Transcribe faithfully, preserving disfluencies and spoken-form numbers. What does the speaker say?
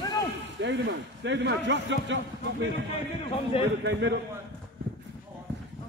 Stay with the man. Stay with the man. Drop, drop, drop. Drop middle. Middle, Kane, middle.